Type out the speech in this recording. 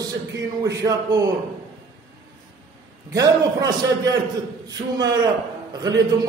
والسكين والشاقور. قالوا فرنسا دارت سمارة غليظ.